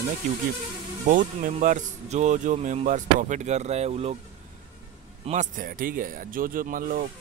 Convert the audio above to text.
में, क्योंकि बहुत मेंबर्स जो मेंबर्स प्रॉफिट कर रहे हैं वो लोग मस्त है, ठीक है। जो मान लो।